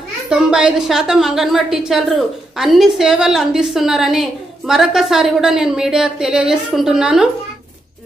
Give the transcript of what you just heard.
95% అంగన్వాడీ టీచర్లు అన్ని సేవలు అందిస్తున్నారని మరొకసారి కూడా నేను మీడియాకు తెలియజేసుకుంటున్నాను.